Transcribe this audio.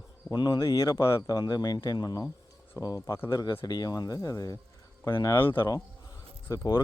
ஒன்று வந்து ஈரப்பதத்தை வந்து மெயின்டைன் பண்ணும். ஸோ பக்கத்தில் இருக்க செடியும் வந்து அது கொஞ்சம் நிழல் தரும். ஸோ இப்போ ஒரு